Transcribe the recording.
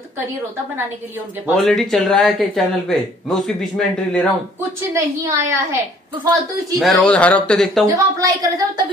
Career होता बनाने के लिए उनके पास। वो ऑलरेडी चल रहा है के चैनल पे, मैं उसके बीच में एंट्री ले रहा हूँ। कुछ नहीं आया है, वो फालतू की चीजें। मैं रोज हर हफ्ते देखता हूँ। जब अप्लाई कर रहे थे तभी।